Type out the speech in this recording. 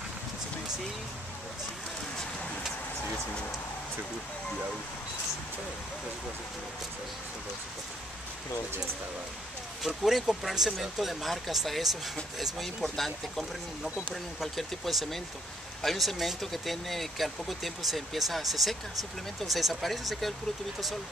Sí, sí. Sigue siendo seguro, viable. Sí, eso va a ser como persona, solo eso. No, ya estaba. Procuren comprar cemento de marca, hasta eso es muy importante. No compren cualquier tipo de cemento. Hay un cemento que al poco tiempo se seca, simplemente se desaparece, se queda el puro tubito solo.